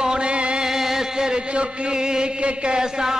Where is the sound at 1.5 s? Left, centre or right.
Right.